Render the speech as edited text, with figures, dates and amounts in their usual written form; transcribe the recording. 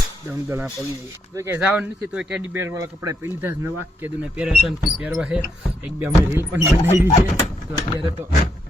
દણદણા પગી. તો કે જવાનું નથી તો ટેડી બેર વાળા કપડાં પહેરી લીધા છે નવા, કેદુને પહેર્યા હતા ને પહેરવા છે. એક બે અમે રીલ પણ બનાવી છે. તો અત્યારે તો.